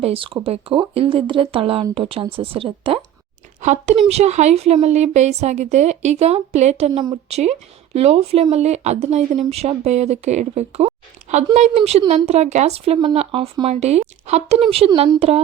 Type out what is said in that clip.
ಬೇಯಿಸ್ಕೋಬೇಕು. ಇಲ್ದಿದ್ರೆ ತಳ ಅಂಟೋ ಚಾನ್ಸಸ್ ಇರುತ್ತೆ. 10 ನಿಮಿಷ ಹೈ ಫ್ಲೇಮಲ್ಲಿ ಬೇಯಿಸಾಗಿದೆ. ಈಗ ಪ್ಲೇಟನ್ನು ಮುಚ್ಚಿ ಲೋ ಫ್ಲೇಮಲ್ಲಿ 15 ನಿಮಿಷ ಬೇಯೋದಕ್ಕೆ ಇಡಬೇಕು. 15 ನಿಮಿಷದ ನಂತರ ಗ್ಯಾಸ್ ಫ್ಲೇಮನ್ನು ಆಫ್ ಮಾಡಿ 10 ನಿಮಿಷದ ನಂತರ.